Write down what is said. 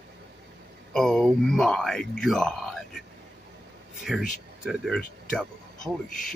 Oh my God. There's double. Holy shit.